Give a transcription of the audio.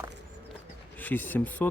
6700.